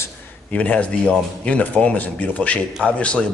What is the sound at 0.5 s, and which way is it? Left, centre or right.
Speech, centre.